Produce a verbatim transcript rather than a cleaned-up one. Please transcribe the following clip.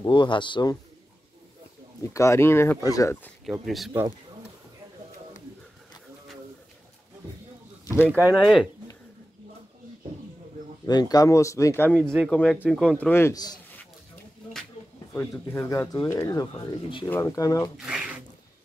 Boa ração. E carinho, né, rapaziada? Que é o principal. Vem cá, Inaê. Vem cá, moço. Vem cá me dizer como é que tu encontrou eles. Foi tu que resgatou eles? Eu falei de ti lá no canal.